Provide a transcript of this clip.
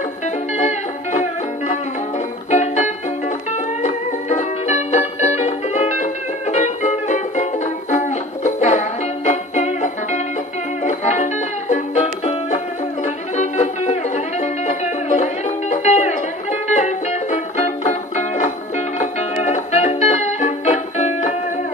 (no speech)